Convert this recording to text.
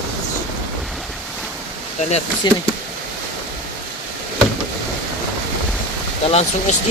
Kita lihat di sini. Kita langsung SD.